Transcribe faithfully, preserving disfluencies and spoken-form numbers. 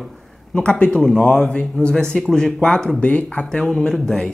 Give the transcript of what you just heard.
no capítulo nove, nos versículos de quatro b até o número dez.